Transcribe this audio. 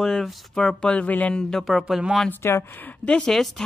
Purple villain, the purple monster. This is